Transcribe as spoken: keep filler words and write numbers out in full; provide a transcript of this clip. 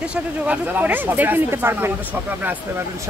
সাথে যোগাযোগ করে দেখে নিতে পারবেন। আমাদের শপে আপনি আসতে পারবেন।